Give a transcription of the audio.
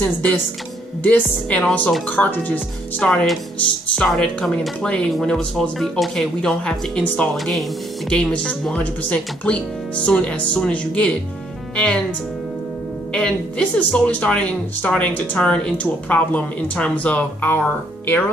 Since discs and also cartridges started coming into play when it was supposed to be, okay, we don't have to install a game. The game is just 100% complete as soon as you get it. And this is slowly starting to turn into a problem in terms of our era.